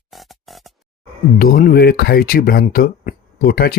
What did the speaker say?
दोन वेळ खायची भ्रांत, पोटाची.